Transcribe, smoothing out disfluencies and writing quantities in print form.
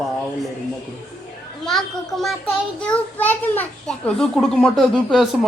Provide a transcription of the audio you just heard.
ஆவல் ஒரு உம்மா கொடு. அம்மா கொடுக்க மாட்டேன், எதுவும் பேச மாட்டேன். எதுவும் கொடுக்க மாட்டேன், எதுவும் பேச.